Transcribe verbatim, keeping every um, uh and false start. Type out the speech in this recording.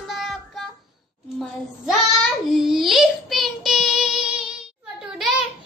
आपका मजा leaf painting for today.